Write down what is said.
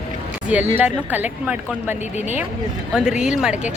ಎಲ್ಲರನ್ನೂ ಕಲೆಕ್ಟ್ ಮಾಡ್ಕೊಂಡು ಬಂದಿದ್ದೀನಿ ಒಂದು ರೀಲ್ ಮಾಡೋಕ್ಕೆ.